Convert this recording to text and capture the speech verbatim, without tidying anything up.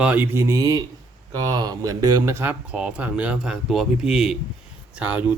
ก็ อี พี นี้ก็เหมือนเดิมนะครับ ขอฝากเนื้อฝากตัวพี่ๆชาว